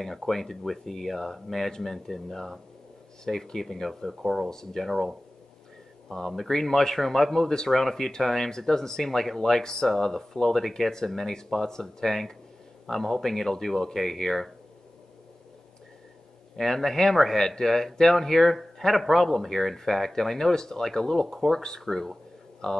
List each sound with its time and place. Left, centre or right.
0.3 s speech: centre
4.1 s speech: centre
4.5 s speech: centre
6.1 s speech: centre
16.5 s speech: centre